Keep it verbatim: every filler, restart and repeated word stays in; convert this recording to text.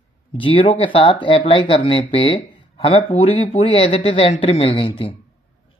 Zero के साथ apply करने पे हमें पूरी की पूरी as it is entry मिल गई थी।